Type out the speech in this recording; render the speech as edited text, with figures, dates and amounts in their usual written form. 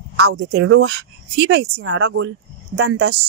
عودة الروح، في بيتنا رجل، دندش.